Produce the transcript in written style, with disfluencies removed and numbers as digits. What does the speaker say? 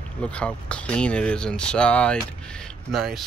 Look how clean it is inside. Nice.